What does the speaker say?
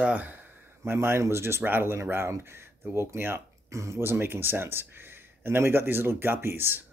My mind was just rattling around that woke me up. It wasn't making sense. And then we got these little guppies.